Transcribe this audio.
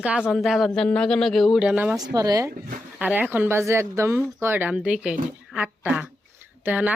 আজান দেয়, আজান দেয়, নগে নগে উড়ে নামাজ পড়ে। আর এখন বাজে একদম কয়টা আমি দেখে 8টা। তো এখন।